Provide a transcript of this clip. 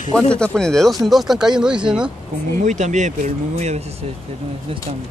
¿Cuánto estás poniendo? De dos en dos están cayendo, dicen, ¿no? Con muy muy también, pero el muy muy a veces no es tan.